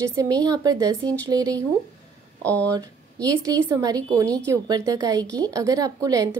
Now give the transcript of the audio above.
जैसे मैं यहाँ पर 10 इंच ले रही हूँ और ये स्लीव्स हमारी कोहनी के ऊपर तक आएगी। अगर आपको लेंथ